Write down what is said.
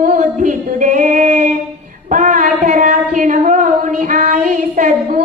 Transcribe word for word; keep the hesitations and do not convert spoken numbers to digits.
बुद्धी तुदे, पाठ राखीण होऊनी आई सद्बुद्धी.